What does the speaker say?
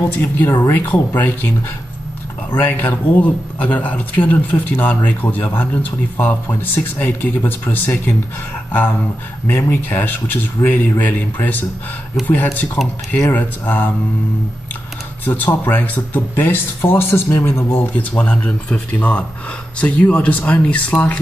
To even get a record-breaking rank out of all the, I got out of 359 records, you have 125.68 gigabits per second memory cache, which is really, really impressive. If we had to compare it to the top ranks, the best, fastest memory in the world gets 159. So you are just only slightly